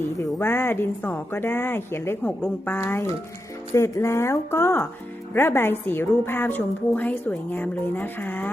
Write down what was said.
หรือว่าดินสอก็ได้เขียนเลข 6 ลงไป เสร็จแล้วก็ระบายสีรูปภาพชมพู่ให้สวยงามเลยนะคะ